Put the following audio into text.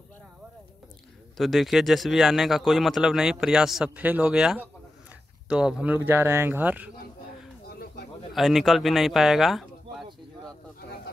तो देखिए जेसीबी आने का कोई मतलब नहीं, प्रयास सब फेल हो गया। तो अब हम लोग जा रहे हैं घर, और निकल भी नहीं पाएगा।